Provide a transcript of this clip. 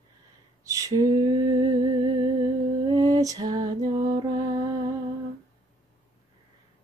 주의 자녀라.